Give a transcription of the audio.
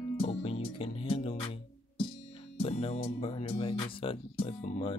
Hoping you can handle me. But now I'm burning back inside the life of mine.